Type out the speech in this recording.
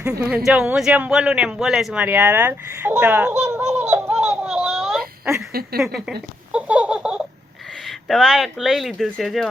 જો હું જેમ બોલું ને એમ બોલે છે મારી હાર હાર. તો આ એક લઈ લીધું છે જો.